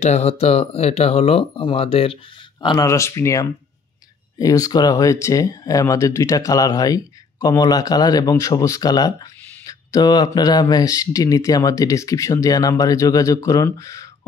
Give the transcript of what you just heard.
এটা হলো আমাদের আনারস প্রিমিয়াম ইউজ করা হয়েছে। আমাদের দুইটা কালার হয়, কমলা কালার এবং সবুজ কালার। তো আপনারা মেশিনটি নিতে আমাদের ডিসক্রিপশন দেওয়া নাম্বারে যোগাযোগ করুন।